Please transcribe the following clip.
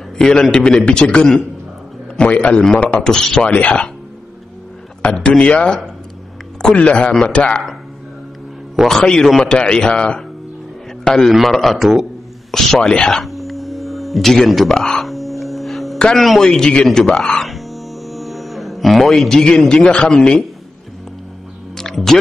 Yonent bi ne bi ca gën mooy almaratu saaliha. Addunya kullaha mataa wa xayru mataa'iha almaratu saaliha. Jigéen ju baax. Kan mooy jigéen ju baax? Mooy jigéen ji nga xam ni.